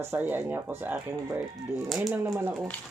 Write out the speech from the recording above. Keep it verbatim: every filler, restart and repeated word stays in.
Saya niyo ako sa aking birthday. Ngayon lang naman ako.